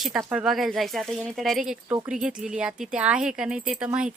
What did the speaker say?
सीताफळ बघायला जायचं. आता याने तर डायरेक्ट एक टोकरी घेतलेली आहे. तिथे आहे का नाही ते तर माहिती.